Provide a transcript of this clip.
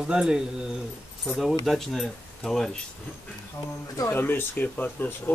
Создали садовое дачное товарищество. Коммерческое партнерство.